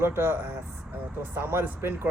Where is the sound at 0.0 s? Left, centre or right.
Right.